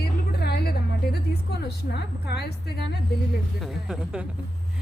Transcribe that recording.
పేర్లు కూడా రాయలేదన్నమాట. ఏదో తీసుకొని వచ్చిన, ఇప్పుడు కాయ వస్తే గానీ అది తెలియలేదు.